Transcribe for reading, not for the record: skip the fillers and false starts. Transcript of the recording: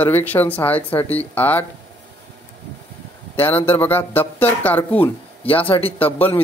सर्वेक्षण सहाय्यकसाठी 8. त्यानंतर बघा, दप्तर कारकून यासाठी तब्बल.